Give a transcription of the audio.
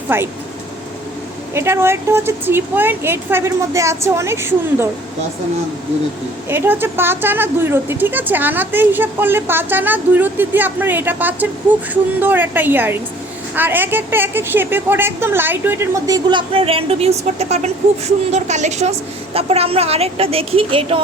5। এটার ওয়েটটা হচ্ছে 3.85-এর মধ্যে আছে, অনেক সুন্দর। 5 আনা 2 রতি। এটা হচ্ছে 5 আনা 2 রতি, ঠিক আছে? আনাতে হিসাব করলে 5 আনা 2 রতি দিয়ে আপনারা এটা পাচ্ছেন, খুব সুন্দর একটা ইয়াররিংস। আর এক একটা এক এক শেপে করে, একদম লাইট ওয়েটের মধ্যে এগুলো আপনারা র্যান্ডম ইউজ করতে পারবেন, খুব সুন্দর কালেকশনস। তারপর আমরা আরেকটা দেখি, এটা।